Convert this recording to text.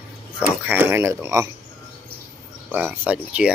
សងខាងហើយនៅទាំងអស់បាទសាច់ជា។